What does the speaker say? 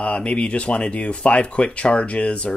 Maybe you just want to do 5 quick charges or